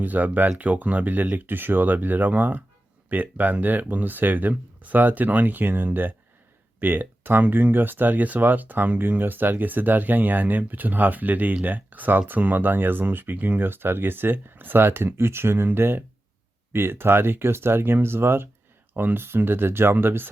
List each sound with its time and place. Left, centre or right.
0.0 s speech: right